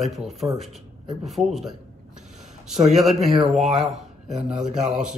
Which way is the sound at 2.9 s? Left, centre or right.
Centre.